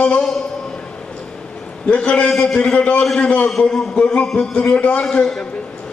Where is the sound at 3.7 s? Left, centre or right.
Centre.